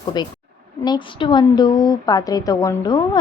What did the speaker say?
Next ಒಂದು ಪಾತ್ರೆ ತಗೊಂಡು.